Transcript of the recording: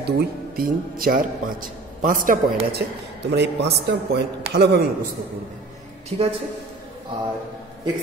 2, 3, 4, 5, পাঁচটা পয়েন্ট আছে। তোমরা এই পাঁচটা পয়েন্ট ভালোভাবে মুখস্থ করবে, ঠিক আছে? আর।